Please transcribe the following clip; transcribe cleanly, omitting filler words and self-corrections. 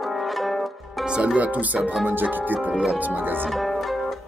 Salut à tous, c'est Abraham Diakité pour Lords Magazine.